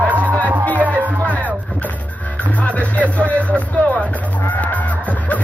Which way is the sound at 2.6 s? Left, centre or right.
Left.